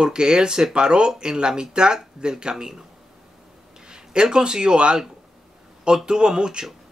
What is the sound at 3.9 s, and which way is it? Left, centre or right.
A man's voice, centre.